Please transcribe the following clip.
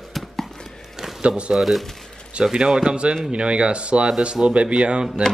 Double-sided. So if you know what comes in, you know you got to slide this little baby out, then